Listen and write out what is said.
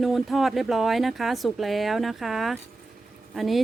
นูนทอดเรียบร้อยนะคะ สุกแล้วนะคะ อันนี้